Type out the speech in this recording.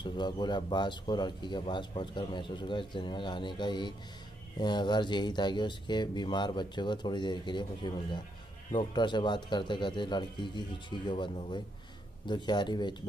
हुआ। गुल अब्बास को लड़की के पास पहुंचकर महसूस हुआ, इस दुनिया में आने का यही गर्ज यही था कि उसके बीमार बच्चे को थोड़ी देर के लिए खुशी मिल जाए। डॉक्टर से बात करते करते लड़की की हिचकी जो बंद हो गई। दुखियारी।